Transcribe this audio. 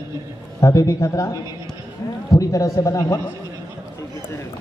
अभी भी खतरा पूरी तरह से बना हुआ।